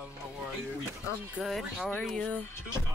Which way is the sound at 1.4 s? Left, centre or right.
Right.